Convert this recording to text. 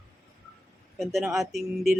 Ganda ng ating.